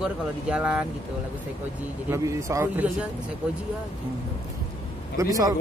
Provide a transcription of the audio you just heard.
Kalau di jalan gitu lagu Saykoji. Jadi lebih soal oh iya ya Saykoji ya gitu. Lebih soal.